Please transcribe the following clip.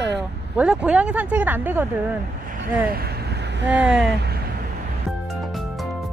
원래 고양이 산책은 안 되거든. 네. 네.